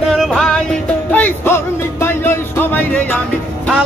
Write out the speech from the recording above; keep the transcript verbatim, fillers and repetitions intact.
ভাই, এই শ্রমিক ভাই, ওই সবাই রে আমি।